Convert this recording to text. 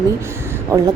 ഉള്ള.